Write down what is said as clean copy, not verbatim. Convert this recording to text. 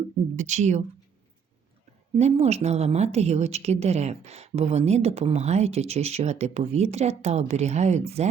Бджіл. Не можна ламати гілочки дерев, бо вони допомагають очищувати повітря та оберігають землю.